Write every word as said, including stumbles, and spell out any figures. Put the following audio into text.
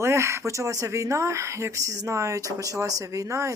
Але почалася війна, як всі знають, почалася війна.